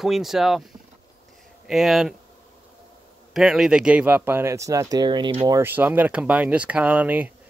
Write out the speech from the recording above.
Queen cell, and apparently they gave up on it. It's not there anymore. So I'm going to combine this colony.